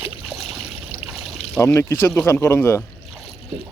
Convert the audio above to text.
আপনি কিসের দোকান করেন যা?